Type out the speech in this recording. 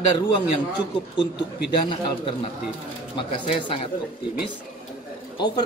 Ada ruang yang cukup untuk pidana alternatif, maka saya sangat optimis. Over.